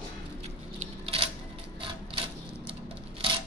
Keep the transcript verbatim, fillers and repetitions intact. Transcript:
(no speech)